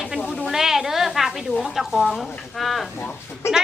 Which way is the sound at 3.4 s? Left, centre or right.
Left.